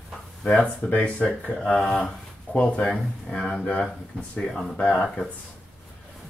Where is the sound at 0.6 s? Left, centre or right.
Left.